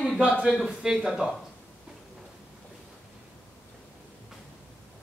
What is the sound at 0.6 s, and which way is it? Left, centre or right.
Speech, centre.